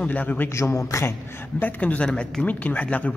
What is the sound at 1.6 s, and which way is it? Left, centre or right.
Speech, left.